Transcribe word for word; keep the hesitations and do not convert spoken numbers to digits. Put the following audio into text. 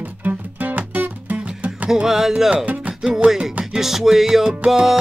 Oh, I love the way you sway your body.